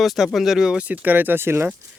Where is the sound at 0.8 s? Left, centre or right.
Right.